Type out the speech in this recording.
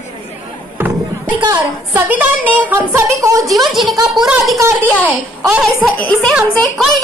अधिकार। संविधान ने हम सभी को जीवन जीने का पूरा अधिकार दिया है और इसे हमसे कोई।